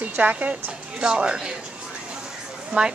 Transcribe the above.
Jacket, dollar. Might.